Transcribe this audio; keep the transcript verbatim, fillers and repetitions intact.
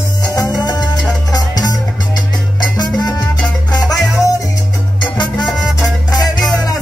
Vaya Boris, que viva la